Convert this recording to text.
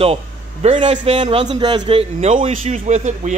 So very nice van, runs and drives great, no issues with it. We